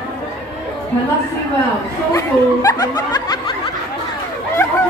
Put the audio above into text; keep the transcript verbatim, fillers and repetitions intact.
Cannot see well, so you cannot.